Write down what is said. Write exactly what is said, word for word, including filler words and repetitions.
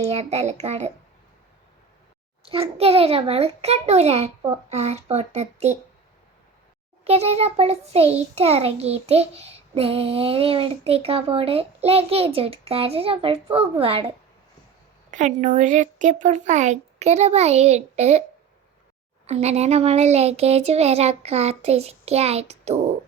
തലക്കാട്. അങ്ങനെ നമ്മൾ കണ്ണൂർ എയർപോ എയർപോർട്ടെത്തി. അങ്ങനെ നമ്മൾ ഫ്ലൈറ്റ് ഇറങ്ങിയിട്ട് നേരെ എവിടത്തേക്കാ പോണ്? ലഗേജ് എടുക്കാൻ നമ്മൾ പോകുവാണ്. കണ്ണൂരെത്തിയപ്പോൾ ഭയങ്കര ഭയമുണ്ട്. അങ്ങനെ നമ്മൾ ലഗേജ് വരാൻ കാത്തിരിക്കുകയായിരുന്നു.